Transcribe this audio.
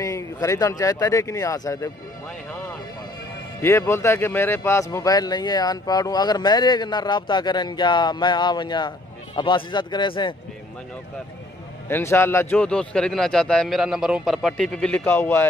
खरीदना चाहे तरे कि नहीं आ सकते। ये बोलता है कि मेरे पास मोबाइल नहीं है, अनपढ़ हूँ। अगर मेरे ना राब्ता करें क्या मैं आ वञा, अब्बास इज्जत करे से इंशाअल्लाह। जो दोस्त खरीदना चाहता है, मेरा नंबर ऊपर पट्टी पे भी लिखा हुआ है।